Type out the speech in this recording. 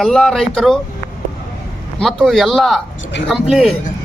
ಎಲ್ಲ ರೈತರು ಮತ್ತು ಎಲ್ಲ ಕಂಪ್ಲಿ.